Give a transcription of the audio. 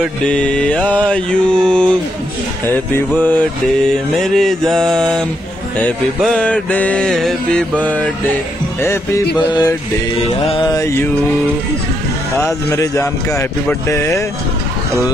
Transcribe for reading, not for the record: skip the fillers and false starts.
Birthday Ayu, happy birthday मेरे जान, happy birthday, happy birthday, happy birthday Ayu. आज मेरे जान का हैप्पी बर्थडे है।